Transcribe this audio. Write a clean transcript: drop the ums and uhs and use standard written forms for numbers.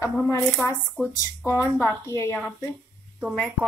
अब हमारे पास कुछ कॉर्न बाकी है यहाँ पे, तो मैं कॉर्न।